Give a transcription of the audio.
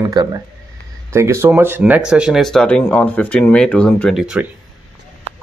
करना है। Thank you so much. Next session is starting on 15 May 2023.